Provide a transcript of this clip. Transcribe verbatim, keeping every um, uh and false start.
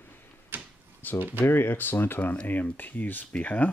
So very excellent on A M T's behalf.